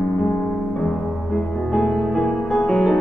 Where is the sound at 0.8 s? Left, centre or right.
Centre.